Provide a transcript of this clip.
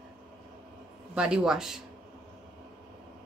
Body wash.